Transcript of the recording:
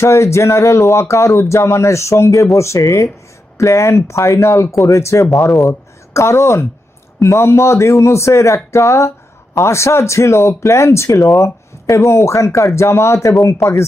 General Waker উজ্জামানের সঙ্গে বসে plan final করেছে ভারত। কারণ মোহাম্মদ ইউনূসের একটা আশা ছিল, প্ল্যান ছিল, এবং ওখানকার জামাত এবং